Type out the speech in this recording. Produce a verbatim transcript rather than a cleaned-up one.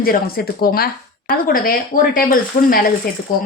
ஜீரகம் சேர்த்துக்கோங்க. அது கூடவே ஒரு டேபிள் ஸ்பூன் மிளகு சேர்த்துக்கோங்க.